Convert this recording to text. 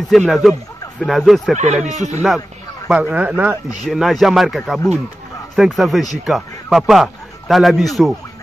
Nazosepela lisusu na Jean-Marc Kabund 520 jika. Papa, tala biso.